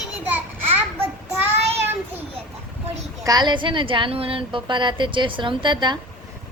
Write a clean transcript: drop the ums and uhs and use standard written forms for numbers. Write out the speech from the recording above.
લીધા, આ બધા આમ થઈ ગયા હતા, પડી ગયા. કાલે છે ને જાનુ અને પપ્પા રાતે ચેસ રમતા હતા.